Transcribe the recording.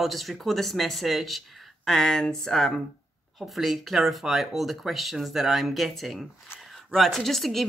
I'll just record this message and hopefully clarify all the questions that I'm getting. Right, so just to give